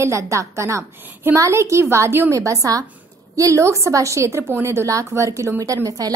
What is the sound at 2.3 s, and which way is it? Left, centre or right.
A woman's voice, right.